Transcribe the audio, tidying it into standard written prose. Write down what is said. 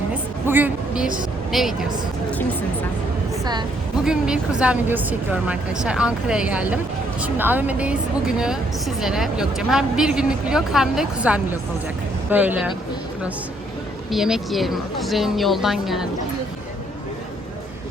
Bugün bir ne videosu? Kimsin sen? Sen. Bugün bir kuzen videosu çekiyorum arkadaşlar. Ankara'ya geldim. Şimdi AVM'deyiz. Bugünü sizlere vloglayacağım. Hem bir günlük vlog hem de kuzen vlog olacak. Böyle burası. Bir yemek yiyelim. Kuzenim yoldan geldi.